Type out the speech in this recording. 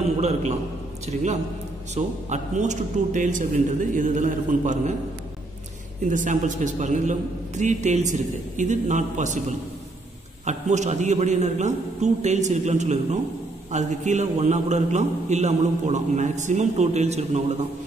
கூட இருக்கலாம். சரிங்களா? So utmost 2 tails அப்படின்றது எது இதெல்லாம் இருக்குன்னு பாருங்கள். இந்த சாம்பிள் ஸ்பேஸ் பாருங்கள், இதில் 3 டெய்ல்ஸ் இருக்குது. இது not possible. Utmost அதிகப்படி என்ன இருக்கலாம், 2 டெய்ல்ஸ் இருக்கலாம்னு சொல்லியிருக்கிறோம். அதுக்கு கீழே ஒன்றா கூட இருக்கலாம், இல்லாமலும் போகலாம். மேக்ஸிமம் 2 டெய்ல்ஸ் இருக்கணும், அவ்வளோதான்.